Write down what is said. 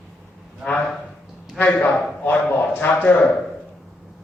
นะ ให้กับ on board charger.